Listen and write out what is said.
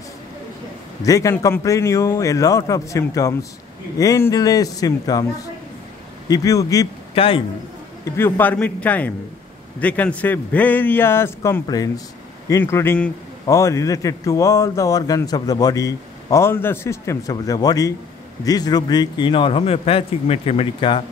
They can complain you a lot of symptoms, endless symptoms. If you give time, if you permit time, they can say various complaints, including all related to all the organs of the body, all the systems of the body. This rubric in our homeopathic Materia Medica.